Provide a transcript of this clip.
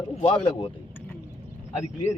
వాగులకు పోతాయి. అది క్లియర్.